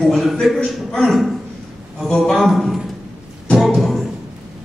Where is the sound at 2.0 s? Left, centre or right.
Centre.